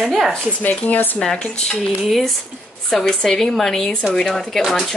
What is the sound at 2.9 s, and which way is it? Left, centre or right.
A woman's voice, centre.